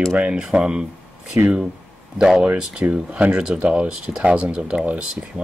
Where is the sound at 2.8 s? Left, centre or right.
Right.